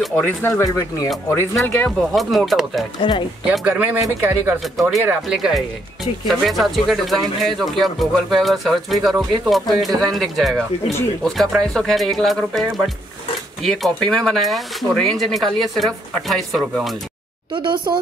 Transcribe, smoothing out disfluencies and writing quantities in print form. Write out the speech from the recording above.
Original velvet नहीं है, original क्या है बहुत मोटा होता है, राइट। ये आप गर्मी में भी कैरी कर सकते हो। और ये रेप्लिका है, ये ठीक है। सब्यसाची का डिजाइन है, जो कि आप गूगल पे अगर सर्च भी करोगे तो आपको ये डिजाइन दिख जाएगा। उसका प्राइस तो खैर 1 लाख रुपए है, बट ये कॉपी में बनाया है तो रेंज निकालिए सिर्फ 2800 रुपये ओनली। तो दोस्तों।